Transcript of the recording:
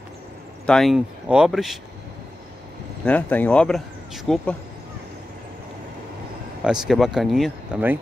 Tá em obras, né? Tá em obra, desculpa. Parece que é bacaninha também.